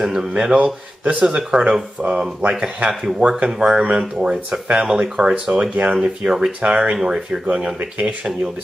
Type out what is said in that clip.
In the middle. This is a card of like a happy work environment, or it's a family card. So again, if you're retiring or if you're going on vacation, you'll be